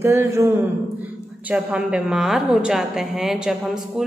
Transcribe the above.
Room. जब हम बीमार हो जाते हैं, जब हम स्कूल।